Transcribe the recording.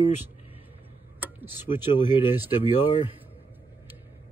Switch over here to SWR.